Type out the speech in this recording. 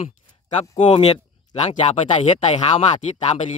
กับโกเม็ด หลังจากไปไต่เห็ดไต่หาวมา ติดตามไป